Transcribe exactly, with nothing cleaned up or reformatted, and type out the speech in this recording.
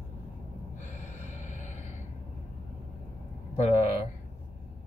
But, uh,